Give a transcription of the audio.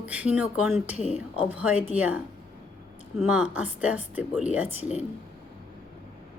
ক্ষীণ কণ্ঠে অভয় দিয়া মা আস্তে আস্তে বলিয়াছিলেন।